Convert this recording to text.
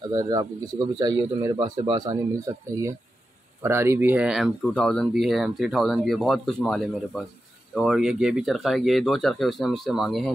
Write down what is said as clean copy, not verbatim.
अगर आपको किसी को भी चाहिए तो मेरे पास से बआसानी मिल सकता है। ये फरारी भी है, M2000 भी है, M3000 भी है, बहुत कुछ माल है मेरे पास। और ये भी चरखा है, ये दो चरखे उसने मुझसे मांगे हैं।